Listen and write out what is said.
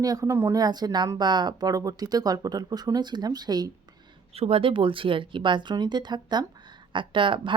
এখনও মনে আছে নাম, বা পরবর্তীতে গল্প টল্প শুনেছিলাম, সেই সুবাদে বলছি আর কি। বাঁশদ্রোণীতে থাকতাম, একটা।